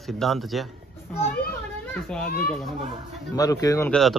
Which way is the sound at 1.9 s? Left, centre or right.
Centre.